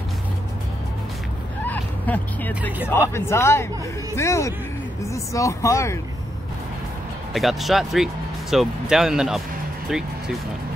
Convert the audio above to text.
I can't take this off in time. Dude, this is so hard. I got the shot. 3. So down and then up. 3, 2, 1.